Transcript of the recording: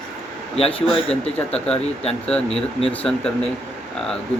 याशिवाय जनतेच्या तक्रारी त्यांचं निरसन करणे.